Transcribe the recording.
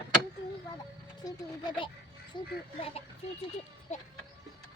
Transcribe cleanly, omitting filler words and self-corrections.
Choo choo, rabbit. Choo choo, rabbit. Choo choo, rabbit. Choo choo choo.